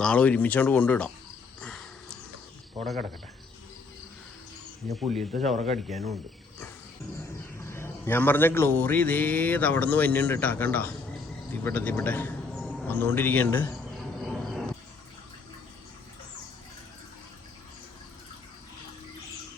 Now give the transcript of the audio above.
നാളെ ഒരുമിച്ചാണ്ട് കൊണ്ടിടാം. അവിടെ കിടക്കട്ടെ. ഇനി പുല്ലിലത്തെ ചവറൊക്കെ അടിക്കാനും ഉണ്ട്. ഞാൻ പറഞ്ഞ ഗ്ലോറി ഇതേ അവിടെ നിന്ന് വന്നുണ്ട് കേട്ടാ. കണ്ട, ഇവിടെ ഇവിടെ വന്നുകൊണ്ടിരിക്കുന്നുണ്ട്.